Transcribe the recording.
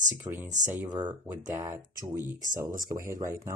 screensaver with that tweak. So let's go ahead right now.